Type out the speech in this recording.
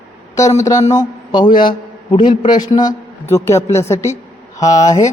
तर मित्रांनो, पाहूया पुढील प्रश्न, जो की आपल्यासाठी हा आहे.